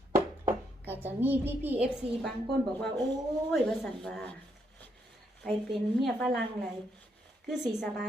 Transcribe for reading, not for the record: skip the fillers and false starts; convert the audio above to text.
ก็จะมีพี่ๆ FC บางคนบอกว่า โอ้ย ว่าซั่นว่า ไปเป็นเมียฝรั่งหลาย คือสิสบา